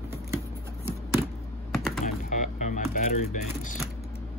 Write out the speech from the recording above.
My battery banks.